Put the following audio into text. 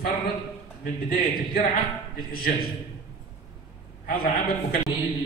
متفرغ من بداية القرعة للحجاج. هذا عمل مكلف.